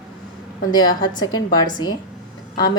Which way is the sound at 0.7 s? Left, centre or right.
Centre.